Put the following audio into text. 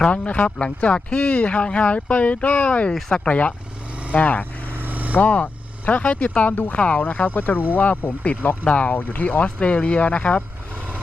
ครั้งนะครับ หลังจากที่ห่างหายไปได้สักระยะ ก็ถ้าใครติดตามดูข่าวนะครับ ก็จะรู้ว่าผมติดล็อกดาวน์อยู่ที่ออสเตรเลียนะครับ